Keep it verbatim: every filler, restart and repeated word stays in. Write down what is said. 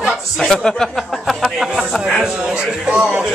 About to see something right now.